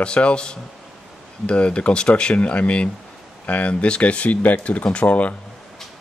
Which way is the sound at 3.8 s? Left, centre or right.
Left.